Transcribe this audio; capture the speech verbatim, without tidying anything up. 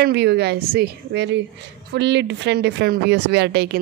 View guys, see, very fully different different views we are taking.